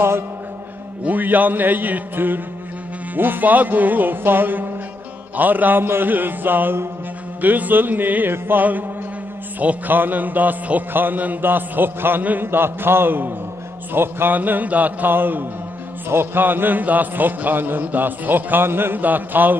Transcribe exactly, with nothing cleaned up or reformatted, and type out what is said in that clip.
Uyan ey Türk, ufak ufak aramıza kızıl nifak. Sokanında, sokanında, sokanında tağ, sokanında tağ, sokanında, sokanında, sokanında tağ.